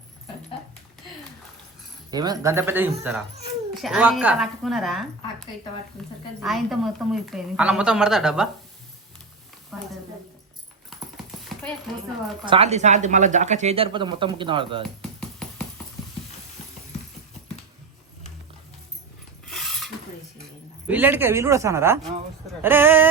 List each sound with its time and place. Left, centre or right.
2.0 s a woman's voice: centre
12.5 s a woman's voice: centre
19.5 s a sound: centre
20.8 s a woman's voice: centre